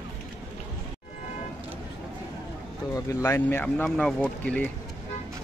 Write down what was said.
तो अभी लाइन में अपना अपना वोट के लिए।